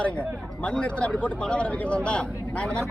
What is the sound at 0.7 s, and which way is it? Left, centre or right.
Speech, centre.